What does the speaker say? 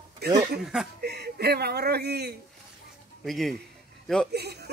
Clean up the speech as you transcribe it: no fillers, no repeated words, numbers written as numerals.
Yuk. Pak Weruh iki. Iki. Yuk.